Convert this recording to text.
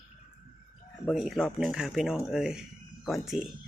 เบิ่งอีกรอบหนึ่งค่ะพี่น้องเอ๋ยก่อนจิ